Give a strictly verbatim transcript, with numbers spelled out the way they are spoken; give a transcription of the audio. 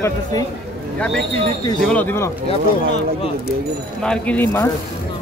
পারতেছি। নারকেলি মাছ।